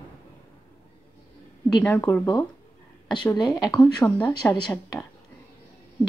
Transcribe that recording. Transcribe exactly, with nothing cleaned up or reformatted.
Dinner করব। আসলে এখন সন্ধ্যা সাড়ে সাতটা।